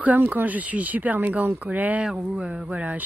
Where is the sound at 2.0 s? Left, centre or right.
Right.